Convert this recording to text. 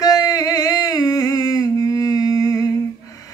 गई।